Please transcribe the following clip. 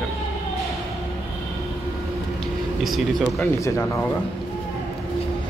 इस सीढ़ी से होकर नीचे जाना होगा।